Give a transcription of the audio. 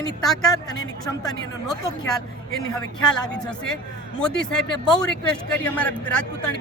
એની તાકાત અને એની ક્ષમતાની એનો નહોતો ખ્યાલ, એની હવે ખ્યાલ આવી જશે. મોદી સાહેબને બહુ રિક્વેસ્ટ કરી અમારા રાજપૂતાણી.